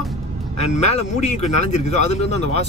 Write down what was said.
And மேலே மூடியும் கொஞ்சம் நனைஞ்சிருக்கு. So அதுல இருந்து அந்த வாசம்.